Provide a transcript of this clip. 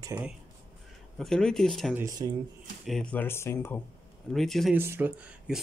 Okay, resistance is very simple. Resistance is.